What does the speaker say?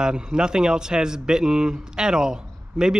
Nothing else has bitten at all. Maybe